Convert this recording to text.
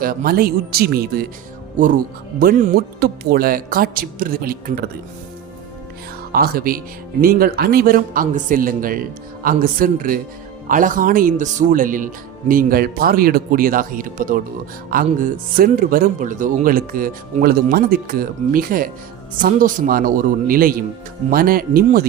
மலை உச்சி மீது ஒரு வெண்முத்து போல காட்சி பிரதிபலிக்கின்றது. ஆகவே நீங்கள் அனைவரும் அங்கு செல்லுங்கள். அங்கு சென்று அழகான இந்த சூழலில் நீங்கள் பார்வையிடக்கூடியதாக இருப்பதோடு அங்கு சென்று வரும் பொழுது உங்களுக்கு உங்களது மனதிற்கு மிக சந்தோஷமான ஒரு நிலையும் மன நிம்மதி.